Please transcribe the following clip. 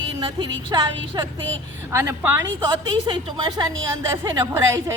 નથી રિક્ષા આવી શકતી અને પાણી તો અતિશય ચોમાસાની અંદર છે ને ભરાઈ જાય.